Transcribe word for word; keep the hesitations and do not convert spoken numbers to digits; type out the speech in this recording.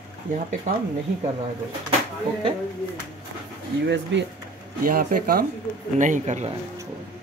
यहाँ पे काम नहीं कर रहा है दोस्तों। Okay, U S B यहाँ पे काम नहीं कर रहा है।